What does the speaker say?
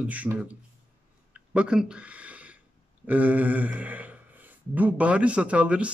Düşünüyordum. Bakın, bu bariz hataları.